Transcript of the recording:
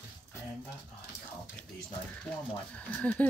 Amber. I can't get these names. Why am I?